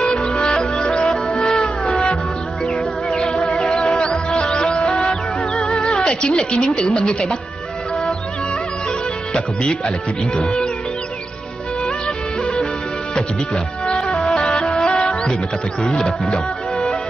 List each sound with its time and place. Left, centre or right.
0.0 s music: left
0.3 s music: centre
0.6 s music: centre
1.0 s music: centre
3.1 s music: centre
3.6 s music: centre
4.0 s music: left
7.0 s speech: left
9.3 s speech: left
14.1 s music: centre
16.3 s music: left